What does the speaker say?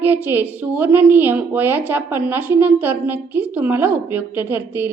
आरोग्याचे सुवर्ण नियम वयाच्या 50शीनंतर नक्कीच तुम्हाला उपयुक्त ठरतील.